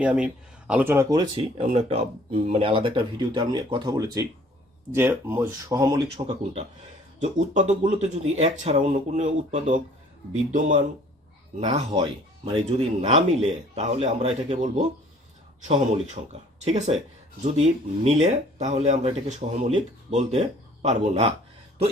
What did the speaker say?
আমি আলোচনা করেছি অন্য একটা মানে আলাদা একটা ভিডিওতে আমি কথা বলেছি যে সহমৌলিক সংখ্যা কোনটা। যে উৎপাদকগুলোতে যদি এক ছাড়া অন্য কোনো উৎপাদক বিদ্যমান না হয়, মানে যদি না মিলে, তাহলে আমরা এটাকে বলবো সহমৌলিক সংখ্যা। ঠিক আছে, যদি মিলে তাহলে আমরা এটাকে সহমৌলিক বলতে পারবো না। তো।